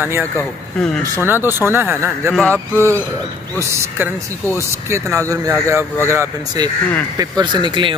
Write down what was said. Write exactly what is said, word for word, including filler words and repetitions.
का हो, सोना तो सोना है ना। जब आप उस करेंसी को उसके तनाजुर में अगर आप अगर आप इनसे पेपर से निकलें।